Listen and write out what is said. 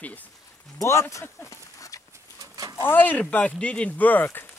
But airbag didn't work.